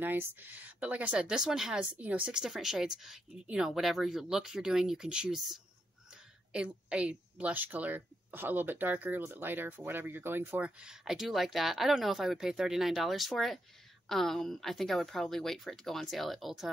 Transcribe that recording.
Nice. But like I said, this one has, you know, 6 different shades. You know, whatever your look you're doing, you can choose a blush color, a little bit darker, a little bit lighter for whatever you're going for. I do like that. I don't know if I would pay $39 for it. I think I would probably wait for it to go on sale at Ulta.